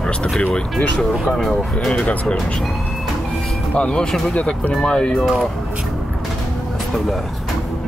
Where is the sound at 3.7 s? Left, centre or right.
Left.